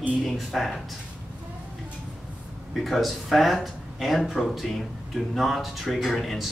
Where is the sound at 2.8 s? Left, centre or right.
Centre.